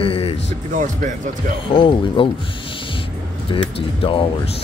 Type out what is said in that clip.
$50 spins. Let's go. Holy, oh, $50.